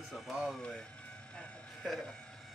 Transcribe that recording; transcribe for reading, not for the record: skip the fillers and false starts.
This up all the way.